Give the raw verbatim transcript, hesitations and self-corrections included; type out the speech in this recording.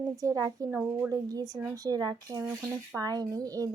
যে রাখি নেবো বলে গিয়েছিলাম, সেই রাখি আমি ওখানে পাইনি। এই।